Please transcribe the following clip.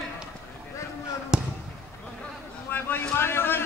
Nu mai bă, Ioane, bă!